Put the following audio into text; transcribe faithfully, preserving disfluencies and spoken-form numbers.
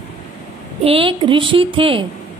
एक ऋषि थे।